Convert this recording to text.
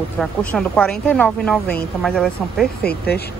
Outra, custando R$ 49,90, mas elas são perfeitas.